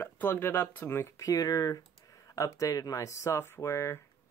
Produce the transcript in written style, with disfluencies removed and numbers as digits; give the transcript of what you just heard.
Plugged it up to my computer, updated my software.